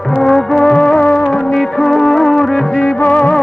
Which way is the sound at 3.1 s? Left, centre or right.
Left.